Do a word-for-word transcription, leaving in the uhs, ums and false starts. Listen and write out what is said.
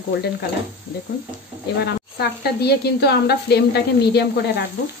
Golden colour দেখুন। এবার শাকটা দিয়ে কিন্তু আমরা ফ্লেমটাকে মিডিয়াম করে রাখবো।